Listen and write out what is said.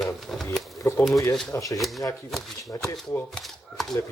Proponuję nasze ziemniaki ubić na ciepło. Lepiej.